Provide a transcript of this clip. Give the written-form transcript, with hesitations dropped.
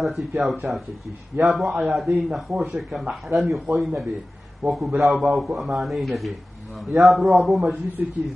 پیاو چاکێکیش، یا بۆ عیادەی نەخۆشێک کە مەحرەمی خۆی نەبێ، وەکو برا و باوک و ئەمانەی نەبێ، یا بڕوا بۆ مەجلیسێکی.